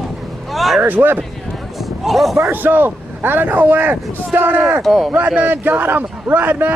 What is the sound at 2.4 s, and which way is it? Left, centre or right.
A man's voice, right.